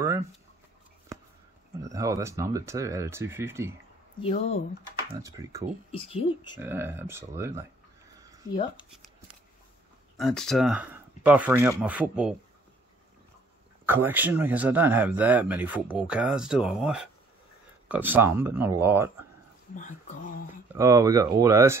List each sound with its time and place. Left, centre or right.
1.9 s speech: centre
4.2 s speech: left
5.2 s speech: centre
5.9 s speech: centre
6.6 s speech: centre
10.1 s speech: centre
13.8 s speech: centre
20.7 s speech: centre